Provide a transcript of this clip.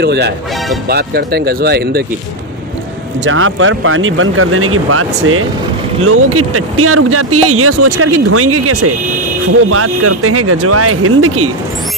हो जाए। तो बात करते हैं ग़ज़वा हिंद की, जहां पर पानी बंद कर देने की बात से लोगों की टट्टियां रुक जाती है ये सोचकर कि धोएंगे कैसे, वो बात करते हैं ग़ज़वा हिंद की।